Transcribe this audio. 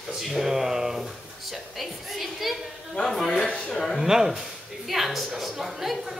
Ja. Zo, even zitten. Nou, mooi jasje hoor. Nou. Ja, het is nog leuk, maar